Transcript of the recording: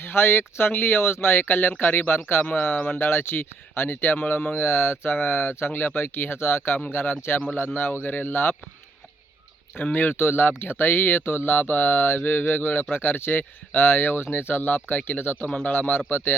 हा एक चांगली योजना आहे कल्याणकारी बांधकाम मंडळाची आणि त्यामुळं मग चांगल्यापैकी ह्याचा कामगारांच्या मुलांना वगैरे लाभ मिळतो, लाभ घेताही येतो. लाभ वेगवेगळ्या प्रकारचे योजनेचा लाभ काय केला जातो मंडळामार्फत.